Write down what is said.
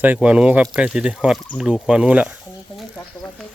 ใส่ขัวหนูครับใกล้สิได้ฮอดฤดูขัวหนูแล้ว อันนี้เขายังจักก็ว่าใส่